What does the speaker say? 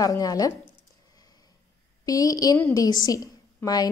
പറഞ്ഞാൽ P in DC.